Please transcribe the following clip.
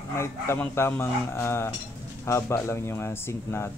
May tamang-tamang haba lang yung sink natin.